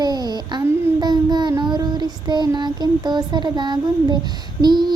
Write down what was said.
అందంగా నోరూరిస్తే నాకెంతో సరదాగుందే. నీ.